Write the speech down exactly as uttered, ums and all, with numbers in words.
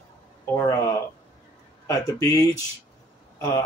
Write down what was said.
or uh, at the beach. Uh,